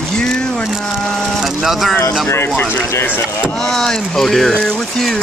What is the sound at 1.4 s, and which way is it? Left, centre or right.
Speech, centre.